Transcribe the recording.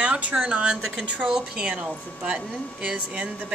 Now turn on the control panel. The button is in the